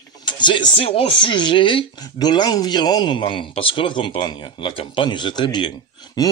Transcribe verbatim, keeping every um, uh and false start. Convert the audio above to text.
C'est, c'est au sujet de l'environnement, parce que la campagne, la campagne c'est très bien.